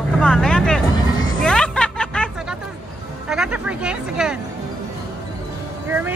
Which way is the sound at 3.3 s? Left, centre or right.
Centre.